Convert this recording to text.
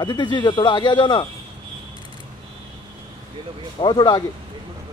आदित्य जी, थोड़ा आगे आ जाओ ना, और थोड़ा आगे।